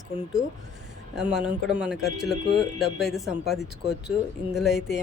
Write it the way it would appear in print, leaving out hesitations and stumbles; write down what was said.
చేసుకుంటూ మనం కూడా మన ఖర్చులకు డబ్బు అయితే సంపాదించుకోవచ్చు. ఇందులో అయితే.